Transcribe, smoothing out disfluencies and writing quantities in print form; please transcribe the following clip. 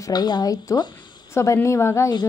Fry ಆಯಿತು. So ಬನ್ನಿ ಇವಾಗ ಇದು.